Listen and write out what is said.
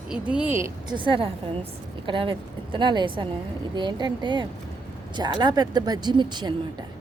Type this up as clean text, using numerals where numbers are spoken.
ఇది చూసారా ఫ్రెండ్స్, ఇక్కడ విత్తనాలు వేసాను. ఇది ఏంటంటే చాలా పెద్ద బజ్జీ మిర్చి అనమాట.